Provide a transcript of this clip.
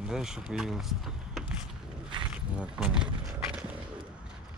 Дальше появился. Закон.